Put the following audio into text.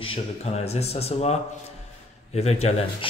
İşığı, kanalizasiyası var. Evə gələn.